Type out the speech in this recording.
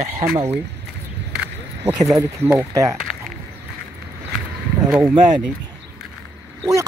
حموي وكذلك موقع روماني.